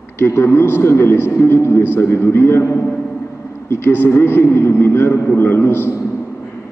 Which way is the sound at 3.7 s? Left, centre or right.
Left.